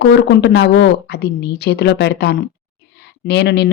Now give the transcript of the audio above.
కోరుకుంటున్నావో అది నీ చేతిలో పెడతాను. నేను నిన్ను.